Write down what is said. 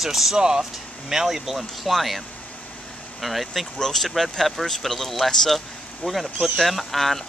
They're soft, malleable, and pliant. All right, think roasted red peppers, but a little less so. We're going to put them on